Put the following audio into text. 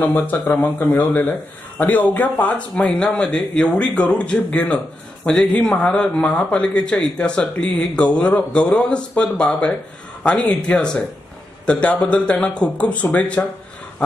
नंबरचा क्रमांक मिळवलेला आहे आणि अवघ्या 5 महिन्यामध्ये एवढी गरुड झेप घेणं म्हणजे ही महापालिकेच्या इतिहासातली ही गौरवास्पद बाब आहे आणि इतिहास आहे. तर त्याबद्दल त्यांना खूप खूप शुभेच्छा.